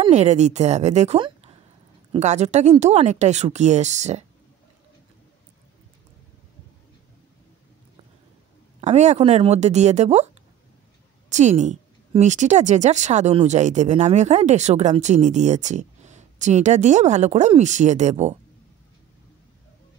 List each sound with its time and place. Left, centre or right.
0.0 s a woman's voice: right
8.8 s a woman's voice: right